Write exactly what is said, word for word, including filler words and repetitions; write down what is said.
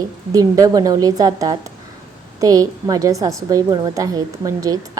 दिंड बनवले जातात, ते माझ्या सासूबाई बनवत आहेत, म्हणजेच.